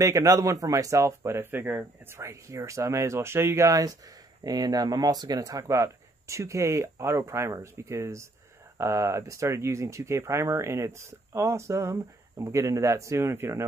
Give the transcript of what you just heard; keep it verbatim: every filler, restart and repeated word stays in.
Make another one for myself, but I figure it's right here, so I may as well show you guys. And um, I'm also gonna talk about two K auto primers because uh, I've started using two K primer and it's awesome. And we'll get into that soon. If you don't know